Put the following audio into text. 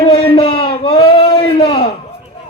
Govinda Govinda.